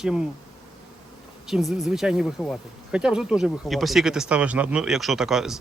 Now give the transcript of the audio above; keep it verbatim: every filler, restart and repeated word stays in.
Чим, чим з- звичайні вихователі. Хоча вже теж вихователь. І по скільки ти ставиш на одну, якщо така.